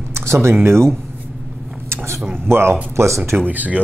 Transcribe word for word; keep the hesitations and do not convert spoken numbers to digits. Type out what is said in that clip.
Something new, well, less than two weeks ago.